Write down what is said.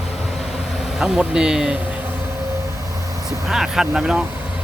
ทั้งหมดนี่ 15 คันนะพี่น้อง.